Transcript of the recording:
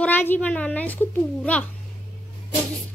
और आज ही बनाना है इसको पूरा। कोशिश।